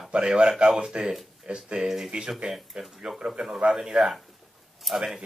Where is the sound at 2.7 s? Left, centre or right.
Centre.